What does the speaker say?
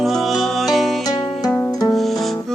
ลอย